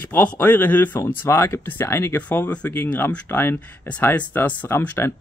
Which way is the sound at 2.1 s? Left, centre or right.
Left.